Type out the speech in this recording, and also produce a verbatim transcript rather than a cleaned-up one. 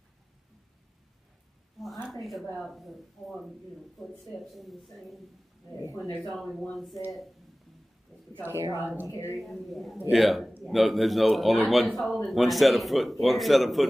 Well, I think about the poem, you know, Footsteps in the Sand, that when there's only one set, it's because God is carrying you. Yeah, no, there's no, only So not one, just holding my one set of hand, foot, one set of foot.